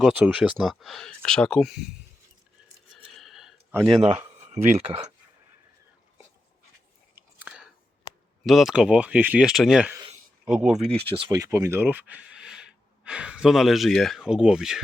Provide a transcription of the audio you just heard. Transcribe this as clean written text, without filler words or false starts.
Co już jest na krzaku, a nie na wilkach. Dodatkowo, jeśli jeszcze nie ogłowiliście swoich pomidorów, to należy je ogłowić.